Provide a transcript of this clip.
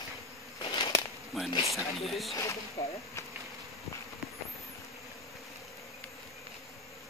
Lumayan besar nih guys.